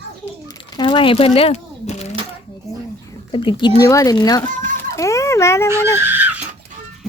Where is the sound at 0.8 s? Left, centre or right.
Left.